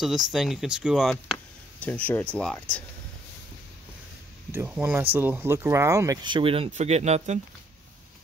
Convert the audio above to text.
So this thing you can screw on to ensure it's locked. Do one last little look around, making sure we didn't forget nothing.